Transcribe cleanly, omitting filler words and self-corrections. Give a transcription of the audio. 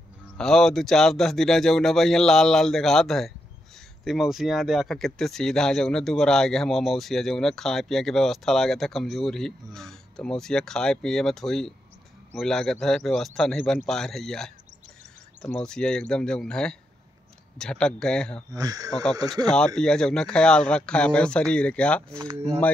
हाँ, 2-4-10 दिन जौन है भैया लाल लाल दिखात है। तो मौसिया देखा कितने सीधा है जौन है, दुबरा गए हैं मौसिया जौन है, खाए पिए की व्यवस्था लागत है कमजोर ही। हाँ। तो मौसिया खाए पिए में थोड़ी मुझे लागत है व्यवस्था नहीं बन पा रही है। तो मौसिया एकदम जौन है झटक गए हैं। उनका कुछ खा पिया जौन है, ख्याल रखा है अपने शरीर का।